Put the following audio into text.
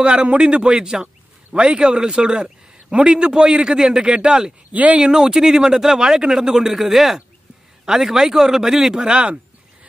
விவகாரம் முடிந்து போயிடுச்சான். வைகோ அவர்கள் சொல்றார், முடிந்து போயிருக்குது என்று கேட்டால் ஏன் இன்னும் உச்சநீதிமன்றத்தில் வழக்கு நடந்து கொண்டிருக்கிறது? அதுக்கு வைகோ அவர்கள் பதிலளிப்பாரா?